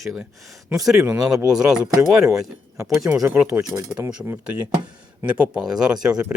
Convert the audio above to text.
Ну, все рівно треба було зразу приварювати, а потім вже проточувати, тому що ми б тоді не попали. Зараз я вже.